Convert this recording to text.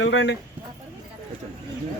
రండి.